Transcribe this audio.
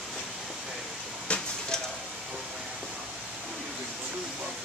Set up a program. Using two.